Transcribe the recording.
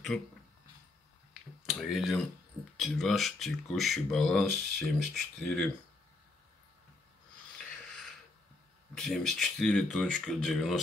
Тут видим ваш текущий баланс 74.90.